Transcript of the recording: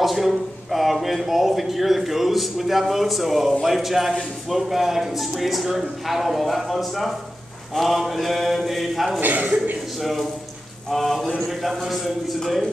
Also going to win all the gear that goes with that boat, so a life jacket and float bag and spray skirt and paddle and all that fun stuff. And then a paddling lesson. So we're going to pick that person today.